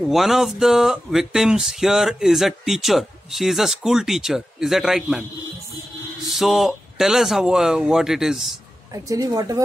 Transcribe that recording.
One of the victims here is a teacher. She is a school teacher. Is that right, ma'am? So tell us what it is. Actually, whatever.